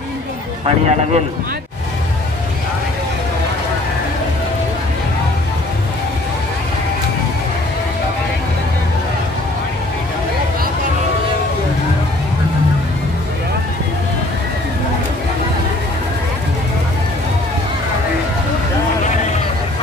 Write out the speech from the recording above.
மணி அளவில்.